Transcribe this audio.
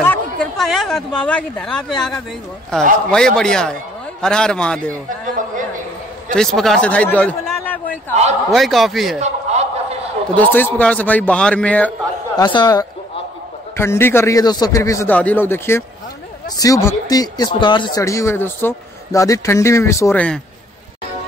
कृपा है तो बाबा की धरा पे आगा भाई वो। अच्छा, वही बढ़िया है। हर हर महादेव। तो इस प्रकार से भाई वही काफी है। तो दोस्तों इस प्रकार से भाई बाहर में ऐसा ठंडी कर रही है दोस्तों, फिर भी दादी लोग देखिए शिव भक्ति इस प्रकार से चढ़ी हुई है दोस्तों। दादी ठंडी में भी सो रहे हैं।